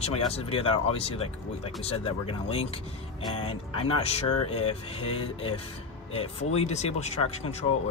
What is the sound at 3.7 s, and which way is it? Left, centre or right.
Speech, centre.